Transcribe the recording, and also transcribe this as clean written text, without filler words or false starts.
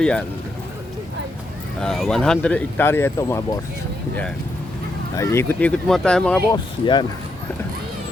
Yan. 100 hektarya ito, mga boss. Yan. Ay, ikot-ikot muna tayo, mga boss. Yan.